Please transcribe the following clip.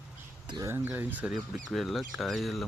தேங்காயும் சரியாக பிடிக்கவே இல்லை, காயெல்லாம்.